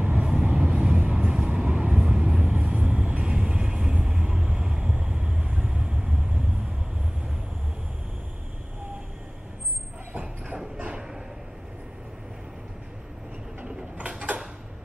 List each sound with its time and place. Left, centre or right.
0.0 s vehicle: right
10.1 s train: centre
10.8 s bow-wow: centre